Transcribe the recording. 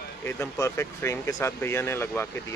एकदम perfect frame के साथ भैया ने लगवा के दिया।